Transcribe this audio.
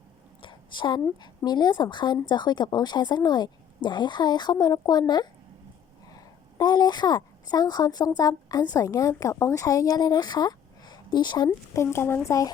ฉันมีเรื่องสำคัญจะคุยกับองค์ชายสักหน่อย อย่าให้ใครเข้ามารบกวนนะ ได้เลยค่ะ สร้างความทรงจำอันสวยงามกับองค์ชายเยอะๆเลยนะคะ ดิฉันเป็นกำลังใจ